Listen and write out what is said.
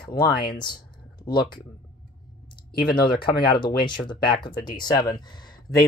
Lines look, even though they're coming out of the winch of the back of the D7, they